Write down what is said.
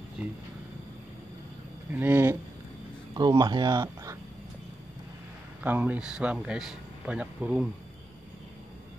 Ini rumahnya Kang Mislam guys, banyak burung.